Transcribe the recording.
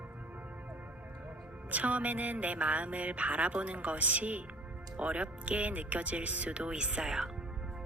처음에는 내 마음을 바라보는 것이 어렵게 느껴질 수도 있어요.